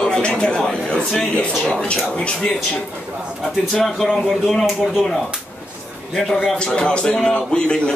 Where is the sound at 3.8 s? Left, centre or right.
Centre.